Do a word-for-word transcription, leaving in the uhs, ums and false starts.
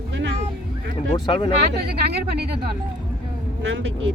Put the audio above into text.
Boat ছাড়বে না? হাত ওই যে গাঙের পানিতে দল। নামবে কি?